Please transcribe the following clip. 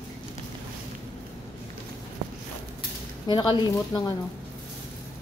May nakalimot ng ano.